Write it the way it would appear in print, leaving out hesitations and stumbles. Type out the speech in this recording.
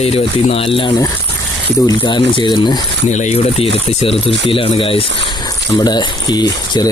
24-നാണ് ഇത് ഉദ്ഘാടനം ചെയ്തത്. നിളയുടെ തീരത്ത് ചെറുതുരുത്തിയിലാണ് ഗായ്സ് നമ്മുടെ ഈ ചെറിയ.